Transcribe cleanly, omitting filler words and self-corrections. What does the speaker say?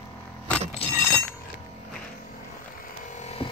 (no speech)